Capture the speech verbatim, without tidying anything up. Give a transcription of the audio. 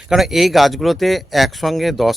কারণ এই গাছগুলোতে একসঙ্গে দশ।